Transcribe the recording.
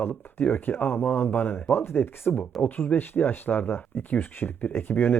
Alıp diyor ki aman bana ne. Wanted etkisi bu. 35'li yaşlarda 200 kişilik bir ekibi.